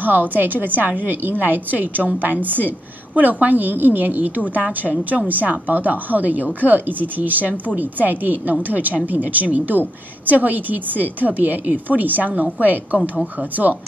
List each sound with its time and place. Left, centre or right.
0.0 s a woman's voice: right